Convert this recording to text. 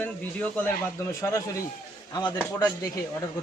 Video কলের মাধ্যমে সরাসরি আমাদের প্রোডাক্ট দেখে অর্ডার করতে।